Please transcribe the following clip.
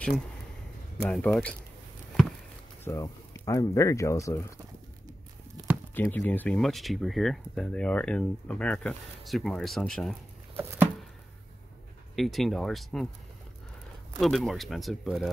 $9. So I'm very jealous of GameCube games being much cheaper here than they are in America. Super Mario Sunshine, $18. A little bit more expensive, but